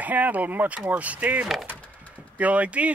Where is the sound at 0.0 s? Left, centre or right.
Centre.